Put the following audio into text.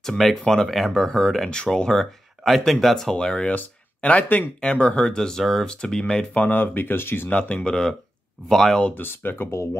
to make fun of Amber Heard and troll her. I think that's hilarious. And I think Amber Heard deserves to be made fun of because she's nothing but a vile, despicable